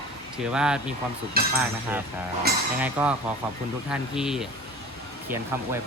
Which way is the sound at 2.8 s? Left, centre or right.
Centre.